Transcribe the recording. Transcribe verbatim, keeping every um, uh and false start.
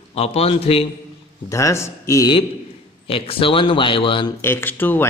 upon three. Thus if x one y one, x two y.